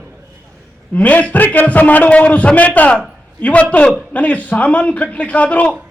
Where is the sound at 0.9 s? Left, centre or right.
Left.